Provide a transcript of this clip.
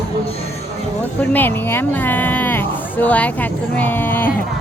โอ้ยคุณแม่นี่งามมากสวยค่ะคุณแม่